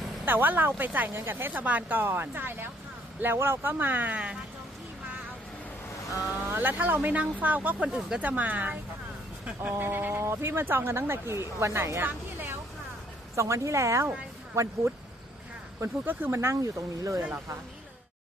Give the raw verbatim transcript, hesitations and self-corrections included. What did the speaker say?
แต่ว่าเราไปจ่ายเงินกับเทศบาลก่อน จ่ายแล้วค่ะ แล้วเราก็มา มาจองที่มาเอาที่ อ๋อ แล้วถ้าเราไม่นั่งเฝ้าก็คนอื่นก็จะมา ใช่ค่ะ อ๋อ พี่มาจองกันตั้งแต่กี่วันไหนอะ วันที่แล้วค่ะ สองวันที่แล้ว ใช่ค่ะ วันพุธ ค่ะ วันพุธก็คือมานั่งอยู่ตรงนี้เลยเหรอคะ ตรงนี้เลย